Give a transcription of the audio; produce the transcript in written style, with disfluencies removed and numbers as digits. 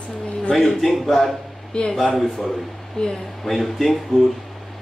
When you think bad, bad will follow you. Yeah. When you think good,